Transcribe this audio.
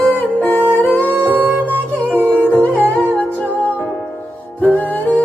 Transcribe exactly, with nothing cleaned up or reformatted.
나를 나 기도해왔죠. 푸른.